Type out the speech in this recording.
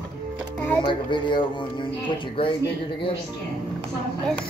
You gonna make a video when you put your grave digger together? Yes.